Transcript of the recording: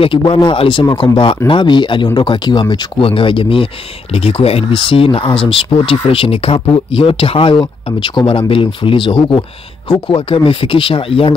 Kibwana alisema kwamba Nabi aliondoka akiwa amechukua ngao ya jamii, ligi kuu ya NBC na Azam Sports Federation Cup. Yote hayo amechukua mara mbili mfululizo, huku akiwa amefikisha Yanga.